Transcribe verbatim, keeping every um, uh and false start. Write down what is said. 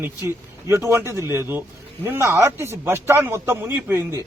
ఇచ్చి ఎటువంటిది లేదు. నిన్న RTC bus stand మొత్తం మునిగిపోయింది.